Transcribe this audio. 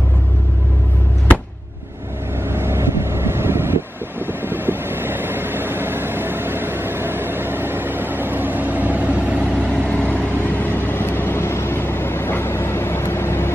(no speech)